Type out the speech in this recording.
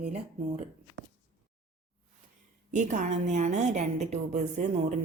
വില 100. ഈ കാണുന്നതാണ് രണ്ട് ട്യൂബേഴ്സ് 100-ന്റെ.